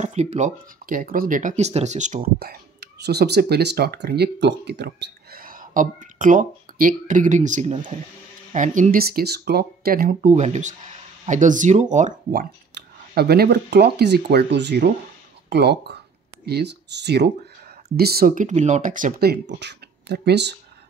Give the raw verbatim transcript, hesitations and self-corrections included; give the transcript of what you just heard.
Flip flop के across data किस तरह से स्टोर होता है। सो, सबसे पहले स्टार्ट करेंगे क्लॉक की तरफ से। अब क्लॉक एक ट्रिगरिंग सिग्नल है and in this case clock can have two values, either zero or one. Now whenever clock is equal to zero, clock is zero, this circuit will not accept the input. That means